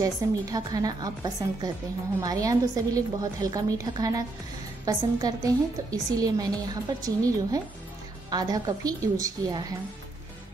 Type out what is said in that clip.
जैसे मीठा खाना आप पसंद करते हो। हमारे यहाँ तो सभी लोग बहुत हल्का मीठा खाना पसंद करते हैं, तो इसीलिए मैंने यहाँ पर चीनी जो है आधा कप ही यूज किया है।